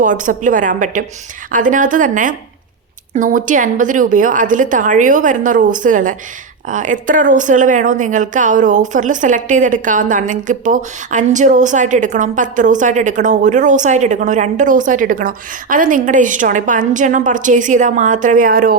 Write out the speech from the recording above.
വാട്സപ്പിൽ വരാൻ പറ്റും. അതിനകത്ത് തന്നെ 150 രൂപയോ അതിൽ താഴെയോ വരുന്ന റോസുകൾ, എത്ര റോസുകൾ വേണോ നിങ്ങൾക്ക് ആ ഒരു ഓഫറിൽ സെലക്ട് ചെയ്തെടുക്കാവുന്നതാണ്. നിങ്ങൾക്കിപ്പോൾ 5 റോസായിട്ട് എടുക്കണം, 10 റോസായിട്ട് എടുക്കണോ, ഒരു റോസായിട്ട് എടുക്കണോ, 2 റോസായിട്ട് എടുക്കണോ, അത് നിങ്ങളുടെ ഇഷ്ടമാണ്. ഇപ്പോൾ 5 എണ്ണം പർച്ചേസ് ചെയ്താൽ മാത്രമേ ആ ഒരു